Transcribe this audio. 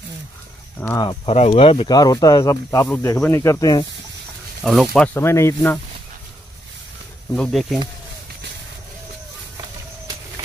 हाँ, फरा हुआ है, बेकार होता है सब, आप लोग देखबे नहीं करते हैं, हम लोग पास समय नहीं इतना, हम लोग देखें।